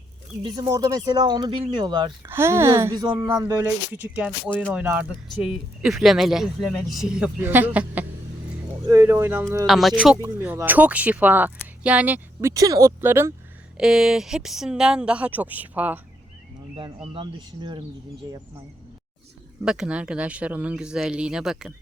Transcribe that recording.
Bizim orada mesela onu bilmiyorlar. Ha. Biliyoruz, biz ondan böyle küçükken oyun oynardık. Şey, Üflemeli. üflemeli şey yapıyorduk. Öyle oynanıyordu. Ama şeyini bilmiyorlar. Çok şifa. Yani bütün otların hepsinden daha çok şifa. Ben ondan düşünüyorum gidince yapmayı. Bakın arkadaşlar, onun güzelliğine bakın.